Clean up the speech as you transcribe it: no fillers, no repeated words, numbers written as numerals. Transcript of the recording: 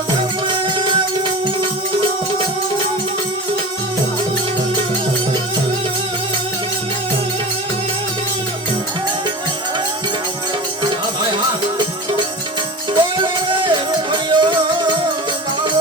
હા ભાઈ, હા. બોલો રે રૂખડીયો.